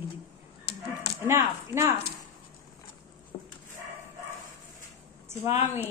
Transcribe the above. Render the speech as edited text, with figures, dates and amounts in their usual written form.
Enough, enough. Si Mami.